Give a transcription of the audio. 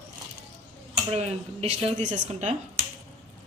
ఇప్పుడు డిష్లోకి తీసేసుకుంటా.